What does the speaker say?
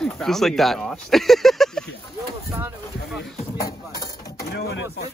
Just like that. You know when it